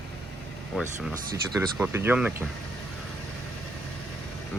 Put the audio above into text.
Ось у нас всі чотири склопідйомники.